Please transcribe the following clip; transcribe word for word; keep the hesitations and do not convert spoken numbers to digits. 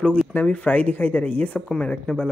लोग इतना भी फ्राई दिखाई दे रहा है ये सबको मैं रखने वाला।